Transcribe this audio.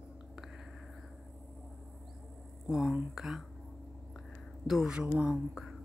Łąka. Dużo łąk.